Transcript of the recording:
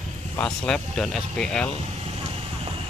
Paslab dan SPL.